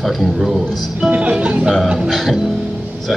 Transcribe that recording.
Fucking rules. So.